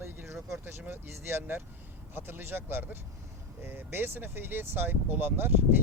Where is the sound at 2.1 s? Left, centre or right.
Right.